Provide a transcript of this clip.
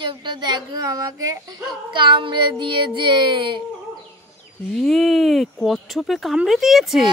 কচ্ছপটা দেখো আমাকে কামড়ে দিয়েছে। কচ্ছপে কামড়ে দিয়েছে?